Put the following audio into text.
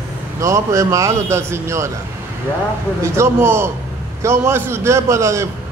No, pues es malo esta señora. Ya, pues. ¿Y cómo hace usted para